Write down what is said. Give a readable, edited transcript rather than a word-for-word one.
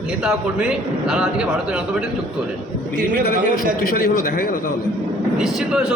নেতা কর্মী তারা আজকে ভারতীয় জনতা পার্টিতে যুক্ত হলেন। বিজেপি তাহলে কি শক্তিশালী হলো দেখা গেল তাহলে? নিশ্চিতভাবে।